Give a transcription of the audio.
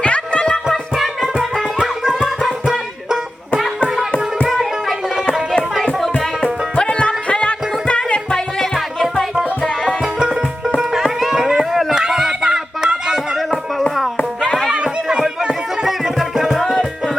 এত লাফাস কেন তোরা, এত লাফাস কেন? এত লাফাস পাইলে আগে পাইতো ব্যাঙ। ওরে লাফায়া খুদারে পাইলে আগে পাইতো ব্যাঙ। এ লাপা লাপা লাপা লাপা রে লাপা লা। আজ রাতে হইব কিছু পীড়িতের খেলা।